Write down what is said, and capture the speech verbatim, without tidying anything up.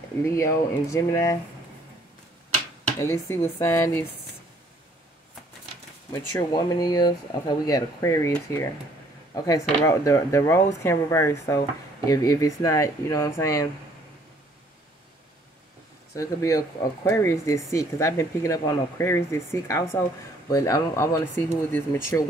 Leo, and Gemini. And let's see what sign this mature woman is. Okay, we got Aquarius here. Okay, so the, the roles can reverse. So if, if it's not, you know what I'm saying? So it could be a Aquarius that's sick, because I've been picking up on Aquarius that's sick also. But I, I want to see who is this mature.